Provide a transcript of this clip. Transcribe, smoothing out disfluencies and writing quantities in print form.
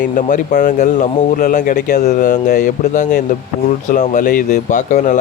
இந்த மாதிரி பழங்கள் நம்ம ஊர்லலாம் கிடைக்காதுங்க. எப்படி தாங்க இந்த ஃப்ரூட்ஸ்லாம் விளையுது? பார்க்கவே நல்லா.